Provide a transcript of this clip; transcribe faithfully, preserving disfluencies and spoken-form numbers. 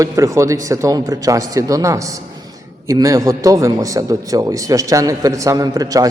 Приходить в святому причасті до нас. І ми готовимося до цього. І священник перед самим причастям.